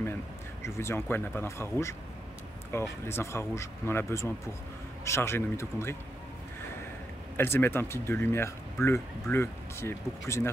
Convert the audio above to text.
Humaine. Je vous dis en quoi elle n'a pas d'infrarouge. Or, les infrarouges, on en a besoin pour charger nos mitochondries. Elles émettent un pic de lumière bleu, bleu, qui est beaucoup plus énergétique.